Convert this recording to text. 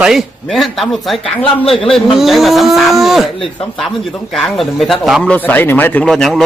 ส แม่น ตำรถไถกลางลำเลย ก็เลยมั่นใจว่า 33 นี่แหละ เลข 33 มันอยู่ตรงกลางแล้ว ไม่ทันออก ตำรถไถนี่หมายถึงรถหยัง